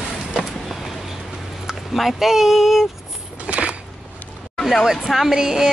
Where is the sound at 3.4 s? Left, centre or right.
Right.